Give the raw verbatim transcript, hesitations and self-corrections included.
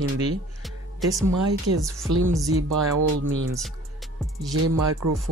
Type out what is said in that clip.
Hindi. This mic is flimsy by all means. ये microphone.